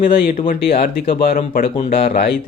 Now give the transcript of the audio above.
మీద ఎటువంటి ఆర్థిక భారం పడకుండా రాయితీ.